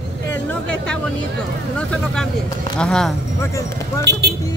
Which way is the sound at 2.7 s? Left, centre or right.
Centre.